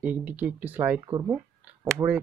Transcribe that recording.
এইদিকে একটু স্লাইড করব, ওপরে।